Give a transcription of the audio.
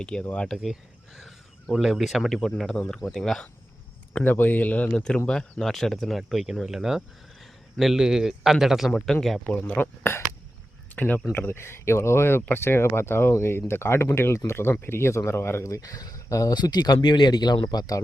அது வாட்டுக்கு உள்ளே எப்படி சமட்டி போட்டு நடந்து வந்திருக்கும் பார்த்தீங்களா? இந்த பகுதிகளெல்லாம் இன்னும் திரும்ப நாற்று எடுத்து நட்டு வைக்கணும். இல்லைன்னா நெல் அந்த இடத்துல மட்டும் கேப் விழுந்துடும். என்ன பண்ணுறது? எவ்வளோ பிரச்சனைகளை பார்த்தாலும் இந்த காட்டு பன்றிகள் தொந்தரவு தான் பெரிய தொந்தரவாக இருக்குது. சுற்றி கம்பி வேலி அடிக்கலாம்னு பார்த்தாலும்.